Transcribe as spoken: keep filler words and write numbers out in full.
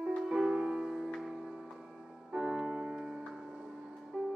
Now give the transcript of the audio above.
(no speech)